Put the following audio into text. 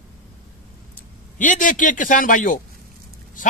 ये देखिए किसान भाइयों।